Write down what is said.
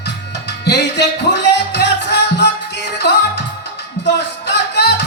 এই যে খুলে গেছে লক্ষ্মীর ঘর, 10 টাকা।